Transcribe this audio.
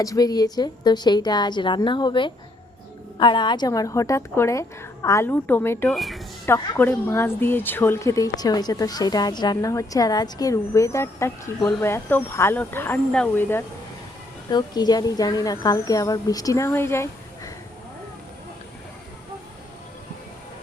বেরিয়েছে, তো সেইটা আজ রান্না হবে। আর আজ আমার হঠাৎ করে আলু টমেটো টক করে মাছ দিয়ে ঝোল খেতে ইচ্ছে হয়েছে, তো সেটা আজ রান্না হচ্ছে। আর আজকের ওয়েদারটা কি বলবো, এত ভালো ঠান্ডা ওয়েদার, তো কি জানি না কালকে আবার বৃষ্টি না হয়ে যায়।